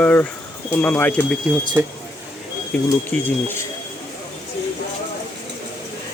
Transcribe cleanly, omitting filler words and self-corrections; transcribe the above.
আর অন্যান্য আইটেম বিক্রি হচ্ছে। এগুলো কি জিনিস?